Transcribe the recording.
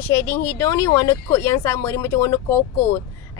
Shading hidung ni warna kod yang sama. Dia macam warna koko.